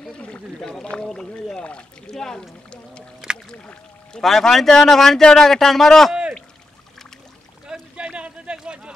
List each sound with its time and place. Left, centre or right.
0.6 s speech: centre
1.6 s speech: left
2.1 s speech: centre
4.2 s speech: centre
7.9 s a sound: right